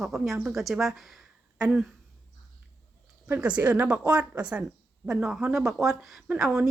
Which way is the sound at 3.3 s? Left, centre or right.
Centre.